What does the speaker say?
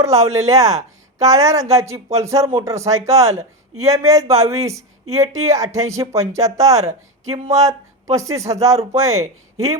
लावलेल्या काळ्या रंगाची Pulsar motorcycle MH 22 AT 8875, किंमत 35,000 रुपये ही.